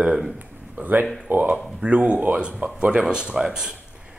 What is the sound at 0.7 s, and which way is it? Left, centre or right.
Speech, right.